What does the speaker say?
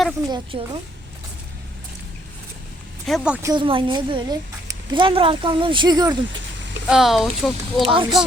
Tarafında yatıyordum. Hep bakıyordum aynaya böyle. Birdenbire arkamda bir şey gördüm. Aa, o çok olan bir şey.